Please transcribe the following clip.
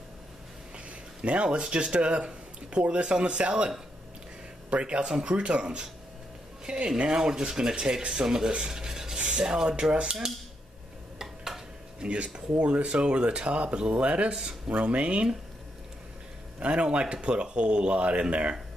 Now let's just pour this on the salad. Break out some croutons. Okay, now we're just going to take some of this salad dressing and just pour this over the top of the lettuce, romaine. I don't like to put a whole lot in there.